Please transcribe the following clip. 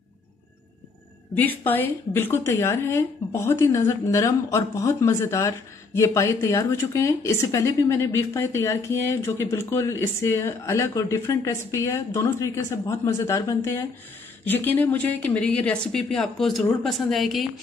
Beef पाए बिल्कुल तैयार है। बहुत ही नरम और बहुत मज़ेदार ये पाए तैयार हो चुके हैं। इससे पहले भी मैंने बीफ पाए तैयार किए हैं जो कि बिल्कुल इससे अलग और डिफरेंट रेसिपी है। दोनों तरीके से बहुत मज़ेदार बनते हैं। यकीन है मुझे कि मेरी ये रेसिपी भी आपको ज़रूर पसंद आएगी।